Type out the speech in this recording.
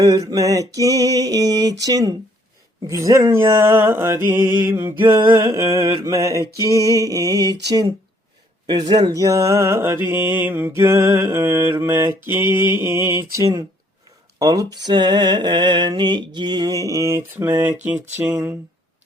Görmek için, güzel yarim görmek için, özel yarim görmek için, alıp seni gitmek için.